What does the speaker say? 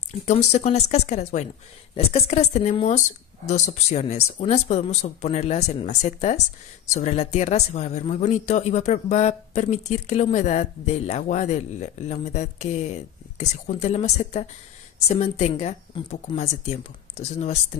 ¿Y cómo se hace con las cáscaras? Bueno, las cáscaras tenemos dos opciones. Unas podemos ponerlas en macetas sobre la tierra, se va a ver muy bonito y va a permitir que la humedad del agua, la humedad que se junte en la maceta, se mantenga un poco más de tiempo. Entonces no vas a tener